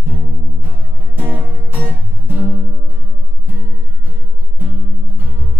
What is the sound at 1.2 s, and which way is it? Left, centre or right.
Music, right.